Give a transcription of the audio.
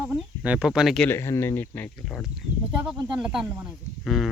नाही, पप्पाने केलं, ह्यांनी नीट नाही केलं वाटतं. मग त्या बापाने त्यांना ताणलं म्हणायचं.